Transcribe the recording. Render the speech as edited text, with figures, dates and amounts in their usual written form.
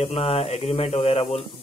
अपना एग्रीमेंट वगैरह वो।